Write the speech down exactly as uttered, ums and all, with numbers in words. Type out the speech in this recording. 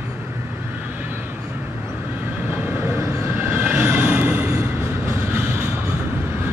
(no speech)